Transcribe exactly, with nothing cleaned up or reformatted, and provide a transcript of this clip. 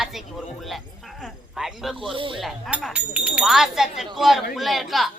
ஆசைக்கு ஒரு புள்ள, அன்புக்கு ஒரு புள்ள, பாசத்துக்கு ஒரு புள்ள இருக்கா.